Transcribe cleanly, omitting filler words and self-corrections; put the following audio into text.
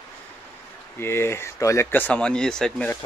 ये टॉयलेट का सामान ये साइड में रखा।